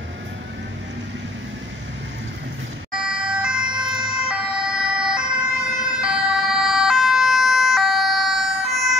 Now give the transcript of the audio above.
(no speech)